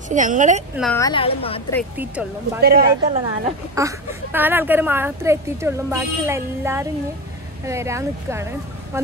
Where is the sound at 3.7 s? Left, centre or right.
Centre.